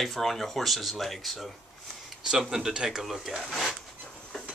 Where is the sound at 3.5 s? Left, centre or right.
Centre.